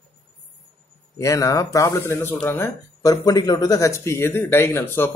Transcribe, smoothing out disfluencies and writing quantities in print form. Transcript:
ஏன்னா ப்ராப்ளத்தில் என்ன சொல்றாங்க? Perpendicular to the HP. எது? டயகனல். ஸோ.